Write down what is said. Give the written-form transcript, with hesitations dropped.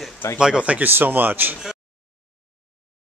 Thank you, Michael, thank you so much.